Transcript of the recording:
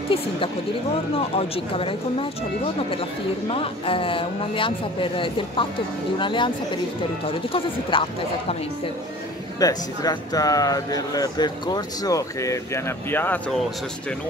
Sindaco di Livorno, oggi in Camera di Commercio a Livorno per la firma del patto di un'alleanza per il territorio. Di cosa si tratta esattamente? Beh, si tratta del percorso che viene avviato, sostenuto.